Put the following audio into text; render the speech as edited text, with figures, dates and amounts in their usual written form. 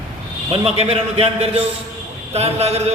મનમાં કેમેરાનું ધ્યાન કરજો, તાન કરજો.